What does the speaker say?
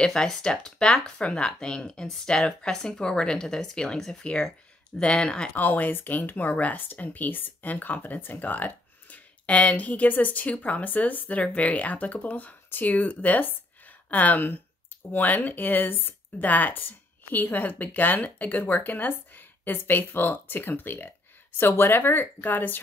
If I stepped back from that thing instead of pressing forward into those feelings of fear, then I always gained more rest and peace and confidence in God. And he gives us two promises that are very applicable to this. One is that he who has begun a good work in us is faithful to complete it. So whatever God is